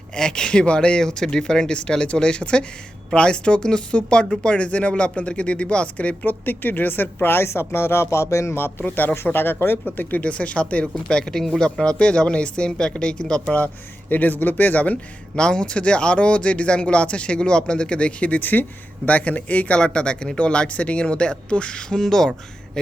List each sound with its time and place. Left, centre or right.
0.2 s speech: centre
6.2 s a woman's voice: left
9.2 s a woman's voice: left
9.8 s speech: left
11.2 s speech: centre
11.8 s speech: centre
14.1 s speech: left
15.4 s speech: centre